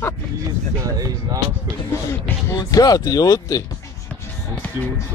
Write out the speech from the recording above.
Ej nahuj, man. Kā tu jūti? Es jūtu.